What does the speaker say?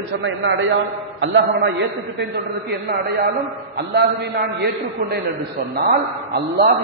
சொன்னா என்ன அடையாளம்? அல்லாஹ்வை நான் ஏத்துக்கிட்டேன்னு சொல்றதுக்கு என்ன அடையாளம்? அல்லாஹ்வை நான் ஏற்றுக்கொண்டேன் என்று சொன்னால் அல்லாஹ்